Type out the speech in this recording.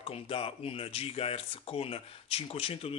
Da 1 GHz con 512